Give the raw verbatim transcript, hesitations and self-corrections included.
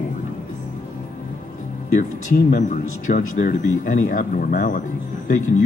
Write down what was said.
If team members judge there to be any abnormality, they can